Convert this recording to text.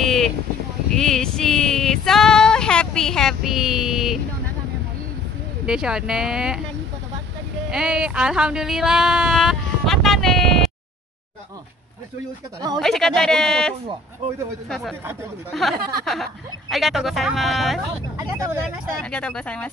いいし、 So happy happy でしょうね。 Alhamdulillah. またね。美味しかったです。そうそう。ありがとうございます。ありがとうございました。ありがとうございます。